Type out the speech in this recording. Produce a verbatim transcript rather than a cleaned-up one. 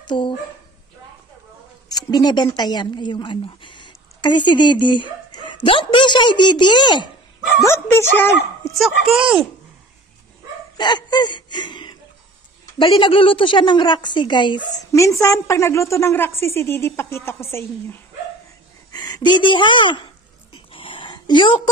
To binebenta yan, yung ano. Kasi si Didi, don't be shy, Didi! Don't be shy. It's okay. Bali, nagluluto siya ng Roxy, guys. Minsan, pag nagluto ng Roxy si Didi, pakita ko sa inyo. Didi, ha? You